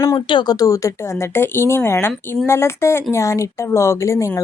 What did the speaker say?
മുറ്റമൊക്കെ തൂത്തിട്ട് വന്നിട്ട് ഇനി വേണം ഇന്നലത്തെ ഞാനിട്ട വ്ളോഗിൽ നിങ്ങൾ